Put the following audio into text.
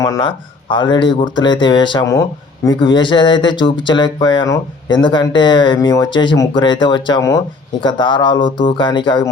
Already గుర్తులైతే వేశాము. మీకు వేసేదైతే చూపించలేకపోయాను, ఎందుకంటే మేము వచ్చేసి ముగ్గురు అయితే వచ్చాము. ఇంకా దారాలు తూకానికి అవి.